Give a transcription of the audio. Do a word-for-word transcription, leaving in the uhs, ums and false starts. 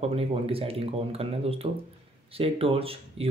अपने फ़ोन की सेटिंग को ऑन करना है दोस्तों। Shake torch.